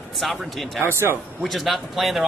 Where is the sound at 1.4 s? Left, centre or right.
Centre.